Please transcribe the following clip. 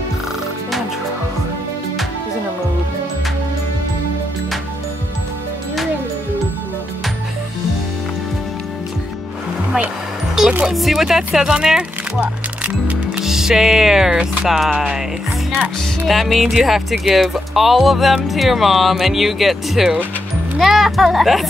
Andrew, he's in a mood. You're in a mood, Mom. Look what, see what that says on there? What? Share size. I'm not sharing. That means you have to give all of them to your mom and you get two. No. That's